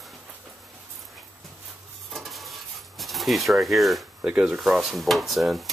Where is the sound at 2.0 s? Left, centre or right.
Centre.